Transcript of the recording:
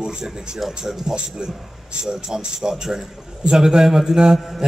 Said next year, October, possibly. So time to start training. Zapytałem Martina,